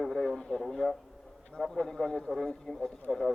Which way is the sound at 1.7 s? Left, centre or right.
Centre.